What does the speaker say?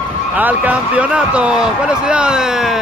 Al campeonato. ¡Felicidades!